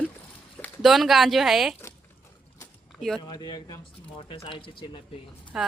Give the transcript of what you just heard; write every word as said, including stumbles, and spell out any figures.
दोन गांजू आहे. यो. त्यामध्ये एकदम मोठ्या साईजचे चिलापी. हा.